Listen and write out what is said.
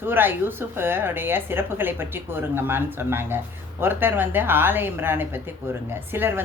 சூரா யூசுஃபுடைய சிறப்புகளை பற்றி கூறுங்கம்மான்னு சொன்னாங்க. ஒருத்தர் வந்து ஆல இம்ரானை பற்றி கூறுங்க. சிலர்.